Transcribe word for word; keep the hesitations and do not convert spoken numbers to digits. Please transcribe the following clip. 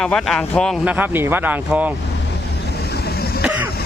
วัดอ่างทองนะครับ นี่วัดอ่างทอง